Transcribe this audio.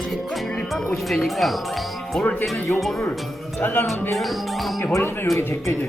튤립 꽃이 되니까 그럴 때는 요거를 잘라놓은 데를 이렇게 벌리면 여기 제껴져요.